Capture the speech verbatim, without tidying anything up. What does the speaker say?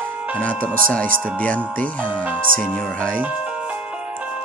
Anaton usa nga estudyante ha senior high.